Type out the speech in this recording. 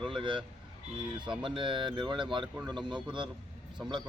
ಅದರೊಳಗೆ ಈ ಸಾಮಾನ್ಯ ನಿರ್ವಹಣೆ ಮಾಡಿಕೊಂಡು ನಮ್ಮ ನೌಕರದಾರರು ಸಂಬಳ.